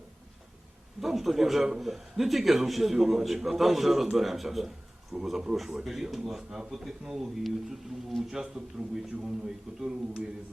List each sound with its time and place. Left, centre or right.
1.0 s a man's voice: centre